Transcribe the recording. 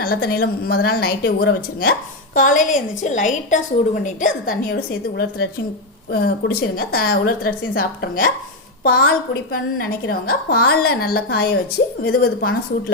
நல்ல தண்ணியில் முத நாள் நைட்டே ஊற வச்சுருங்க. காலையில் எழுந்திரிச்சு லைட்டாக சூடு பண்ணிவிட்டு அந்த தண்ணியோடு சேர்த்து உலர் திராட்சையும் குடிச்சிருங்க. உலர் திராட்சையும் சாப்பிட்ருங்க. பால் குடிப்பேன்னு நினைக்கிறவங்க பாலில் நல்லா காய வச்சு வெது வெதுப்பான சூட்டில்.